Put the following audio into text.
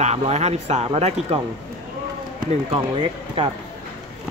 353แล้วได้กี่กล่อง 1 กล่องเล็กกับ